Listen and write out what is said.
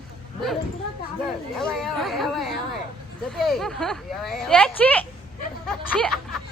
ए, छी छी.